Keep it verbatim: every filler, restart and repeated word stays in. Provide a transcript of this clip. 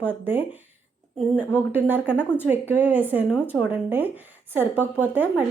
ఒకటిన్నర కన్నా కొంచెం ఎక్కువే వేసాను చూడండి. సరిపోకపోతే మళ్ళీ.